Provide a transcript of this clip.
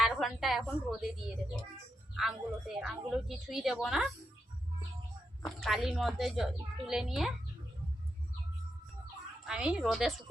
4 ঘন্টা এখন রোদে দিয়ে দেবো আমগুলোতে। আমগুলো কিছুই দেবো না, কালির মধ্যে তুলে নিয়ে আমি রোদে।